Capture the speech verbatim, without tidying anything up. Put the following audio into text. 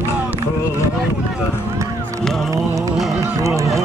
For a long time. Not on for a long.